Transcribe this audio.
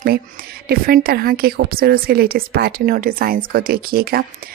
में डिफरेंट तरह के खूबसूरत से लेटेस्ट पैटर्न और डिज़ाइंस को देखिएगा।